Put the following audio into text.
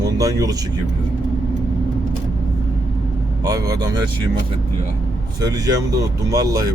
Ondan yolu çekebilirim. Abi adam her şeyi mahvetti ya. Söyleyeceğimi de unuttum vallahi.